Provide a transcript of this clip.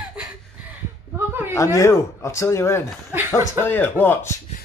How come you I knew. I'll tell you when. I'll tell you. Watch.